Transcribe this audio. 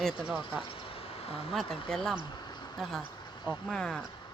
ต้นอ้อก็ มาตั้งแต่ลำนะคะ ออกมา